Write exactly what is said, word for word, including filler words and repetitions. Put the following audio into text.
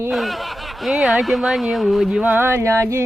એ આસમાને ઉજવા લાગી.